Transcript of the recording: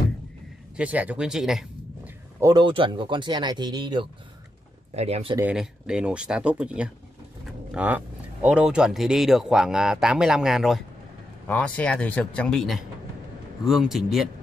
Chia sẻ cho quý anh chị này. Ô đô chuẩn của con xe này thì đi được, đây để em sẽ đề này, đề nổ start stop quý chị nhá. Đó, ô đô chuẩn thì đi được khoảng 85.000 rồi. Đó, xe thì được trang bị này, gương chỉnh điện.